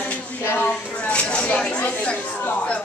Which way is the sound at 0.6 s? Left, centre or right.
Left.